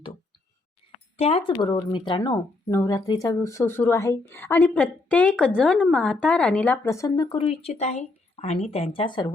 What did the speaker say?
त्याचबरोबर मित्रांनो, नवरात्रीचा उत्सव सुरू आहे आणि प्रत्येक जण माता राणीला प्रसन्न करू इच्छित आहे आणि त्यांच्या सर्व.